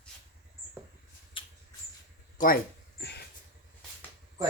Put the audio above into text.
ก้อย